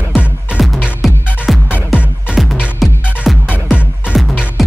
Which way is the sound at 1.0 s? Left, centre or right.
Centre.